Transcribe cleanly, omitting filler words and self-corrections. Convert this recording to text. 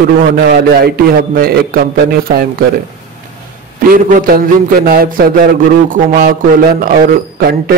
शुरू होने वाले IT hub में एक कंपनी कायम करे। पीर को तंजीम के नायब सदर गुरु कुमार कोलन और कंटेंट।